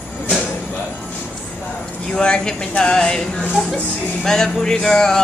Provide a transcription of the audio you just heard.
You are hypnotized by the booty girl.